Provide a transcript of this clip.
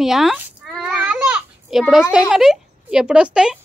ఎప్పుడు వస్తాయి మరి? ఎప్పుడు వస్తాయి?